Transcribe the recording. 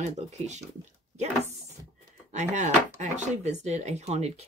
Location. Yes, I have. I actually visited a haunted